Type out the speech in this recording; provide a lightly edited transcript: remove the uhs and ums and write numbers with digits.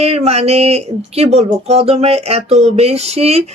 মানে কি বলবো, কদমের এত বেশি।